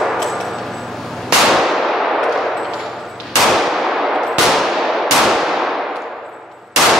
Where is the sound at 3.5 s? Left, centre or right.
Centre.